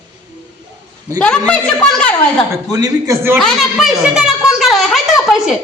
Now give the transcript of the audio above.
म्हणजे त्याला पैसे कोण घालवायचा? कोणी बी कसे नाही नाही, पैसे त्याला कोण घालवाय? हाय का पैसे?